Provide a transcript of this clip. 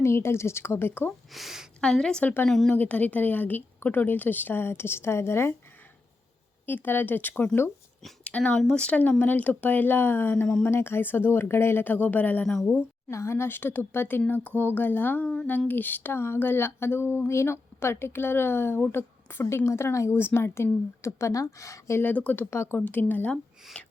ನೀಟಾಗಿ ಜಜ್ಕೋಬೇಕು. ಅಂದರೆ ಸ್ವಲ್ಪ ನುಣ್ಣಗೆ ತರಿ ತರಿಯಾಗಿ ಕುಟುಡಿಲಿ ಚುಚ್ತಾ ಚಚ್ತಾ ಇದ್ದಾರೆ. ಈ ಥರ ಜಜ್ಕೊಂಡು ನಾನು ಆಲ್ಮೋಸ್ಟ್ ಅಲ್ಲಿ ನಮ್ಮ ಮನೇಲಿ ತುಪ್ಪ ಎಲ್ಲ ನಮ್ಮಮ್ಮನೇ ಕಾಯಿಸೋದು, ಹೊರ್ಗಡೆ ಎಲ್ಲ ತಗೊಬರಲ್ಲ ನಾವು. ನಾನಷ್ಟು ತುಪ್ಪ ತಿನ್ನೋಕ್ಕೆ ಹೋಗಲ್ಲ, ನನಗೆ ಇಷ್ಟ ಆಗಲ್ಲ ಅದು. ಏನೋ ಪರ್ಟಿಕ್ಯುಲರ್ ಊಟಕ್ಕೆ ಫುಡ್ಡಿಗೆ ಮಾತ್ರ ನಾನು ಯೂಸ್ ಮಾಡ್ತೀನಿ ತುಪ್ಪನ, ಎಲ್ಲದಕ್ಕೂ ತುಪ್ಪ ಹಾಕ್ಕೊಂಡು ತಿನ್ನಲ್ಲ.